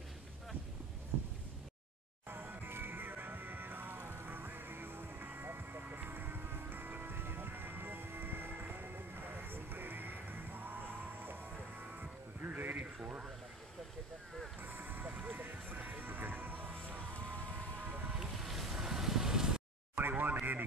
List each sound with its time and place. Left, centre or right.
2.2 s music: right
12.0 s music: right
14.6 s music: right
18.1 s boat: centre
20.0 s a sound: right